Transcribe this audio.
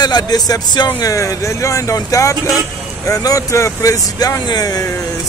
La déception des Lions indomptables, notre président.